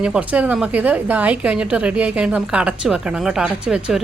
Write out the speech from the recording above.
കുറച്ച് നേരം നമുക്കിത് ഇതായി കഴിഞ്ഞിട്ട് റെഡി ആയി കഴിഞ്ഞിട്ട് നമുക്ക് അടച്ച് വെക്കണം കേട്ടോ. അടച്ച് വെച്ച് ഒരു